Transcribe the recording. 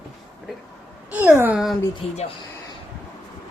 લાંબી થઈ જાઉં.